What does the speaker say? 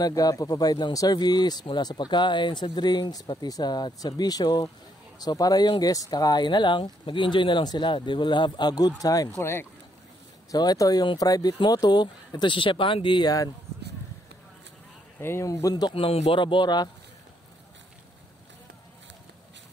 Nag-provide ng service mula sa pagkain, sa drinks, pati sa serbisyo. So para yung guest, kakain na lang, mag-enjoy na lang sila. They will have a good time. Correct. So ito yung private moto. Ito si Chef Andy, yan. Ayan yung bundok ng Bora Bora.